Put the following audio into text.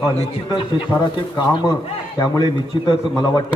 निश्चितच शेतसाराचे काम, त्यामुळे निश्चितच मला वाटतं.